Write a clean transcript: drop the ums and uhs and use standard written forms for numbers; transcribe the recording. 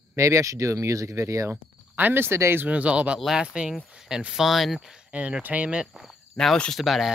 Maybe I should do a music video. I miss the days when it was all about laughing and fun and entertainment. Now it's just about